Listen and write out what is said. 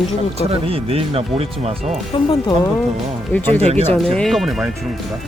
죽을까 봐. 차라리 내일이나 모레쯤 와서 한 번 더. 일주일 되기 전에. 한꺼번에 많이 주는 거다.